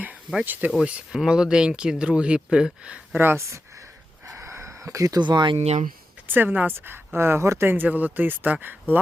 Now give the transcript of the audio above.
Бачите, ось молоденький другий раз квітування. Це в нас гортензія волотиста.